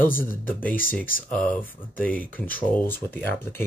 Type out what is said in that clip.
Those are the basics of the controls with the application.